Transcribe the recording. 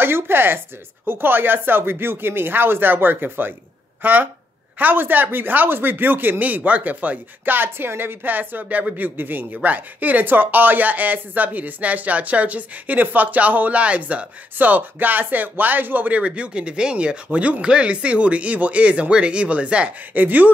You pastors who call yourself rebuking me, how is that working for you? Huh? How is rebuking me working for you? God tearing every pastor up that rebuked Davenia, right? He done tore all your asses up. He done snatched y'all churches. He done fucked y'all whole lives up. So God said, why is you over there rebuking Davenia when you can clearly see who the evil is and where the evil is at? If you